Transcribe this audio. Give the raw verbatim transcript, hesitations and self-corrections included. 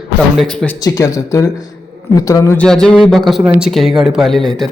Chamunda express चिक्याचं. तर मित्रांनो, ज्या ज्यावेळी बकासूर आणि चिक्या ही गाडी पाहिलेली आहे त्या.